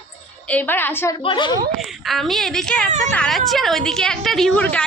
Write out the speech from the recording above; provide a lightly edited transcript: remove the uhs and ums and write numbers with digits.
এবার আসার পরে আমি এদিকে একটা তাড়াচ্ছি আর ওইদিকে একটা রিহুর গায়ে।